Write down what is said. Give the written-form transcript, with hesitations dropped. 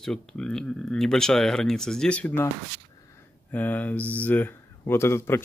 Вот небольшая граница здесь видна. Вот этот.